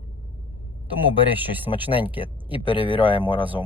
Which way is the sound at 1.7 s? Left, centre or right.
Left.